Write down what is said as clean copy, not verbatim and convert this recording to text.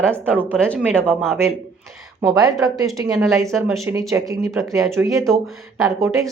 સ્થળ ઉપર જ મેળવવામાં આવેલ. Mobile drug testing analyser મશીનની ચેકિંગની પ્રક્રિયા જોઈએ તો નાર્કોટિક્સ.